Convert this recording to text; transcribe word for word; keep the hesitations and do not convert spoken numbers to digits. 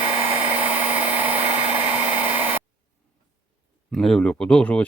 Не люблю подовжувач.